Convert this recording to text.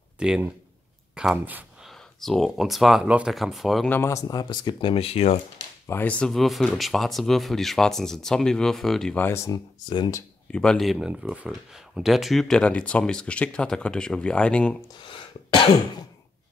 Den Kampf. So, und zwar läuft der Kampf folgendermaßen ab. Es gibt nämlich hier weiße Würfel und schwarze Würfel. Die schwarzen sind Zombie-Würfel, die weißen sind Überlebendenwürfel. Und der Typ, der dann die Zombies geschickt hat, da könnt ihr euch irgendwie einigen.